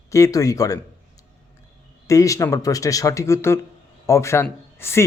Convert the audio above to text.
কে তৈরি করেন? 23 নম্বর প্রশ্নের সঠিক উত্তর অপশান সি।